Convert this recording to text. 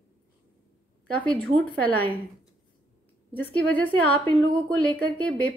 काफ़ी झूठ फैलाए हैं, जिसकी वजह से आप इन लोगों को लेकर के